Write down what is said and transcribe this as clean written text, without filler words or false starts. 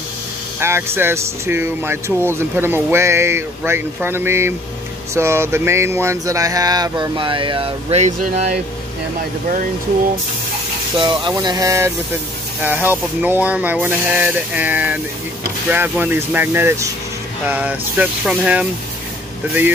Access to my tools and put them away right in front of me. So the main ones that I have are my razor knife and my deburring tool. So I went ahead with the help of Norm, I went ahead and grabbed one of these magnetic strips from him that they